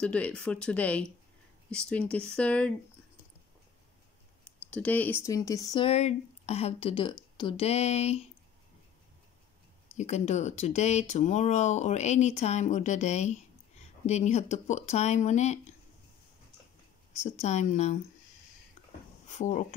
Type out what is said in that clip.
To do it for today. It's 23rd. Today is 23rd. I have to do today. You can do it today, tomorrow, or any time of the day. Then you have to put time on it. What's the time now? 4 o'clock.